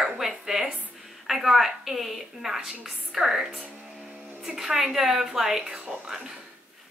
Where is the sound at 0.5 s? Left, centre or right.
Centre.